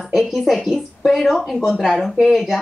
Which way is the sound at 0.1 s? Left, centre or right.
Centre.